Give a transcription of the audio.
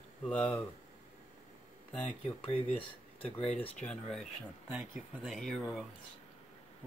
Love. Thank you, previous, the greatest generation. Thank you for the heroes.